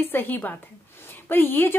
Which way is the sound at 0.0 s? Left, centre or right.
Left.